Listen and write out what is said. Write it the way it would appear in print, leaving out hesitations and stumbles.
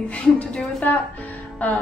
Anything to do with that.